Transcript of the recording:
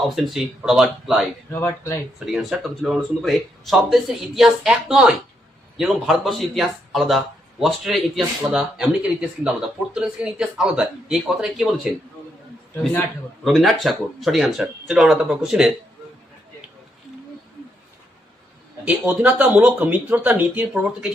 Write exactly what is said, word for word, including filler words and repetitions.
Option C Robert Clive. Robert Clive. সঠিক answer. তবে চলো আমরা সুন্দর করে, সব দেশের ইতিহাস এক নয়। যেরকম ভারতবর্ষের ইতিহাস আলাদা, অস্ট্রেলিয়ার ইতিহাস আলাদা, আমেরিকার ইতিহাস কিন্তু আলাদা, পর্তুগিজের ইতিহাস আলাদা। এই কথাটা কি বলছেন? রবীন্দ্রনাথ ঠাকুর। রবীন্দ্রনাথ ঠাকুর, সঠিক অ্যান্সার। চলো আমরা তারপর কোশ্চেনে, এই অধীনতামূলক মিত্রতা নীতির প্রবর্তক।